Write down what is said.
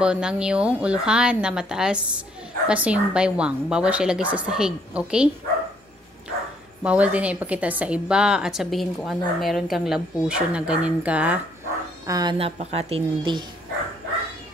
Ng yung uluhan na mataas pa sa yung baywang. Bawal siya ilagay sa sahig, okay? Bawal din na ipakita sa iba at sabihin kung ano meron kang love potion na ganyan ka napakatindi.